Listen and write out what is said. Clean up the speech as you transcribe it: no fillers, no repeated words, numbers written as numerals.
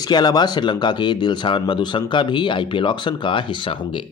इसके अलावा श्रीलंका के दिलशान मधुशंका भी आईपीएल ऑक्शन का हिस्सा होंगे।